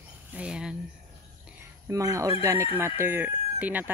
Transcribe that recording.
Ayan. Yung mga organic matter,